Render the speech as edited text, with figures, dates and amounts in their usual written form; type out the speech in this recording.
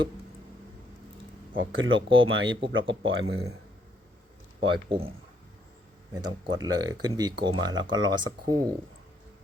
พอขึ้นโลโก้มาอย่างนี้ปุ๊บเราก็ปล่อยมือ ปล่อยปุ่ม ไม่ต้องกดเลยขึ้น WeGo มาเราก็รอสักครู่